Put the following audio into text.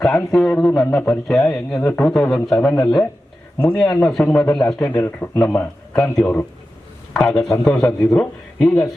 ಕ್ರಾಂತಿಯವ್ರದ್ದು ನನ್ನ ಪರಿಚಯ ಹೆಂಗೆ ಅಂದರೆ 2007ಲ್ಲೇ ಮುನಿ ಅನ್ನೋ ಸಿನಿಮಾದಲ್ಲಿ ಅಸಿಸ್ಟೆಂಟ್ ಡೈರೆಕ್ಟ್ರು ನಮ್ಮ ಕ್ರಾಂತಿಯವರು. ಆಗ ಸಂತೋಷ್ ಅಂತಿದ್ರು. ಈಗ.